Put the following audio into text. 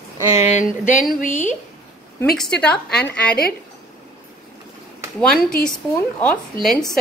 And then we mixed it up and added 1 teaspoon of lens.